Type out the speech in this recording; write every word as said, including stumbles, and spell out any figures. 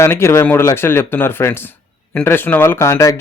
దానికి ఇరవై మూడు లక్షలు చెప్తున్నారు ఫ్రెండ్స్. ఇంట్రెస్ట్ ఉన్న వాళ్ళు కాంటాక్ట్.